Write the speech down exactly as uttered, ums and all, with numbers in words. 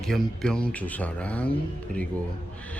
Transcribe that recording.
견병 주사랑 그리고.